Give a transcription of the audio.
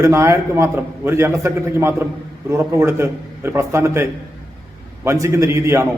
ഒരു നായർക്ക് മാത്രം, ഒരു ജനറൽ സെക്രട്ടറിക്ക് മാത്രം ഒരു ഉറപ്പ് കൊടുത്ത് ഒരു പ്രസ്ഥാനത്തെ വഞ്ചിക്കുന്ന രീതിയാണോ?